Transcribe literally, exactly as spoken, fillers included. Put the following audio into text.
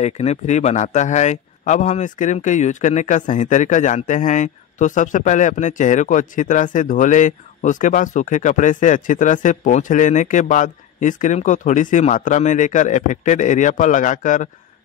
Acne free बनाता है। अब हम इस क्रीम के यूज करने का सही तरीका जानते हैं। तो सबसे पहले अपने चेहरे को अच्छी तरह से धो ले, उसके बाद सूखे कपड़े से अच्छी तरह से पोंछ लेने के बाद इस क्रीम को थोड़ी सी मात्रा में लेकर अफेक्टेड एरिया पर लगाकर।